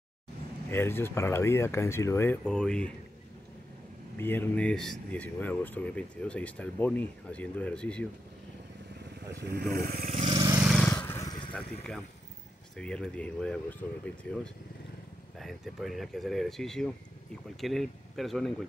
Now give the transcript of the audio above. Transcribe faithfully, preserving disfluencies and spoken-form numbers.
Ejercicios para la vida acá en Siloé, hoy viernes diecinueve de agosto de dos mil veintidós. Ahí está el Boni haciendo ejercicio, haciendo estática. Este viernes diecinueve de agosto de dos mil veintidós. La gente puede venir aquí a hacer ejercicio y cualquier persona en cualquier